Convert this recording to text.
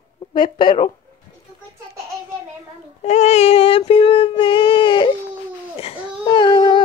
¿Ves, perro? ¿Y tú escuchaste el bebé, mami? ¡Ay, es mi bebé!